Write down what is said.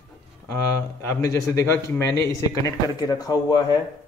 आपने जैसे देखा कि मैंने इसे कनेक्ट करके रखा हुआ है।